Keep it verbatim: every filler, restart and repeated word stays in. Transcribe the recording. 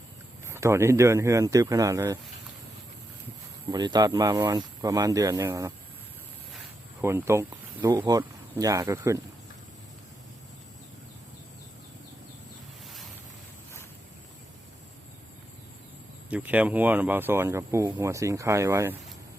ตอนนี้เดินเฮือนตึบขนาดเลย บริตัดมาประมาณประมาณเดือนหนึงแล้วเนาะ ฝนตกดุโพดหญ้าก็ขึ้น อยู่แคมหัวนะบ่าวสอนกับปูหัวสิงไข่ไว้